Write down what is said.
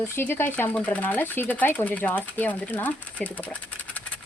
ஷீகக்காய் ஷாம்புன்றதுனால ஷீகக்காய் கொஞ்சம் ஜாஸ்தியாக வந்துட்டு நான் சேர்த்துக்க போகிறேன்.